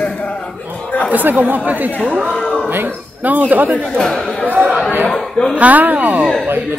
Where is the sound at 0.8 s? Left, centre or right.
Left.